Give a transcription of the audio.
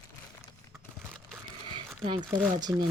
Thanks for watching.